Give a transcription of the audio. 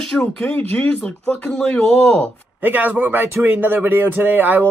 Okay, jeez, like fucking lay off. Hey guys, welcome back to another video. Today I will